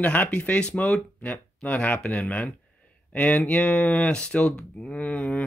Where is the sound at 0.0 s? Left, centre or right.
Left.